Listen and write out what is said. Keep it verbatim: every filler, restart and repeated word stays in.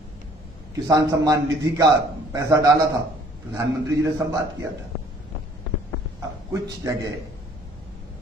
किसान सम्मान निधि का पैसा डाला था, प्रधानमंत्री जी ने संवाद किया था। अब कुछ जगह।